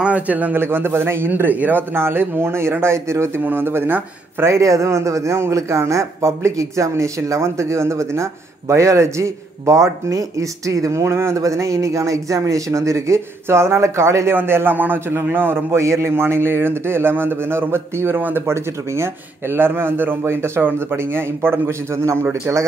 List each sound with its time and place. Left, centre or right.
0.0 s speech: right
4.6 s a man's voice: right
18.4 s speech: right